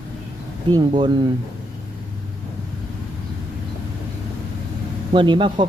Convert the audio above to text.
วิ่งบน งวดนี้มาครบ